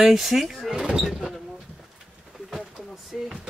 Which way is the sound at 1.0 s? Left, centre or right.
Centre.